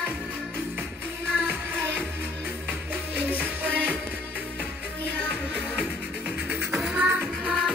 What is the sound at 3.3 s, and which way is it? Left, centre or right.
Music, right.